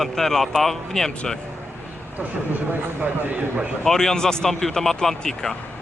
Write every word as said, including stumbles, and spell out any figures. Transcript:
Następne lata w Niemczech. Orion zastąpił tam Atlantika.